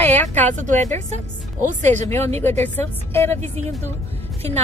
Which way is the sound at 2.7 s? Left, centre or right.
Centre.